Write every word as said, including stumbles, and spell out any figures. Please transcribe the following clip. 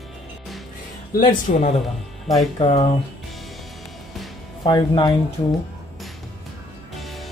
Let's do another one, like uh, five nine two.